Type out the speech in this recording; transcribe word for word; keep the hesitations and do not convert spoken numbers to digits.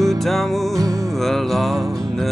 တမှုအလော။